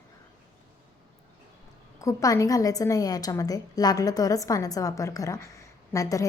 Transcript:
खूप पाणी घालायचं नाही आहे याच्यामध्ये, लागलं तरच पाण्याचा वापर करा, नाहीतर हे.